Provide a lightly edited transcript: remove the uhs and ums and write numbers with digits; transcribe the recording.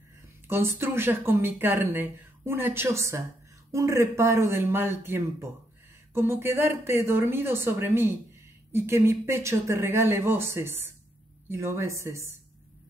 Construyas con mi carne una choza, un reparo del mal tiempo, como quedarte dormido sobre mí y que mi pecho te regale voces y lo beses.